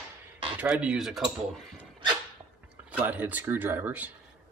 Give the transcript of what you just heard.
I tried to use a couple flathead screwdrivers.